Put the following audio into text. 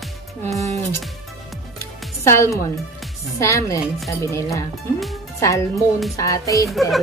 Salmon. Salmon, sabi nila. Salmon sa atin. Pero